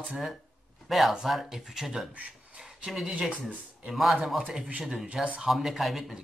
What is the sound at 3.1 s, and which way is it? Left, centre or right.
Speech, centre.